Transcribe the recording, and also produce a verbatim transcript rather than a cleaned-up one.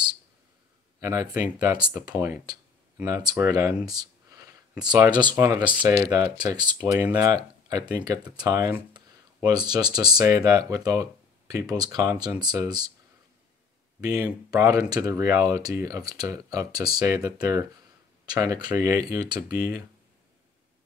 And I think that's the point. And that's where it ends. And so I just wanted to say that, to explain that, I think at the time, was just to say that without people's consciences being brought into the reality of to, of to say that they're trying to create you to be.